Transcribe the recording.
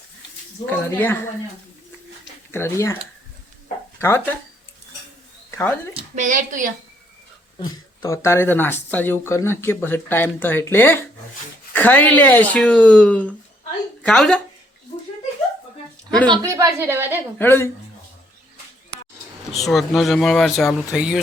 કલરિયા કલરિયા, ખાઓ તો ખાઓ જ ને. બે તું યા. તો અત્યારે તો નાસ્તા જેવું કરી નાખીએ, પછી ટાઈમ તો એટલે ખાઈ લેશું. ખાવ છે? પકડી પાડશે, રેવા દે. હેડો. સોદનો જમણવાર ચાલુ થઈ ગયો.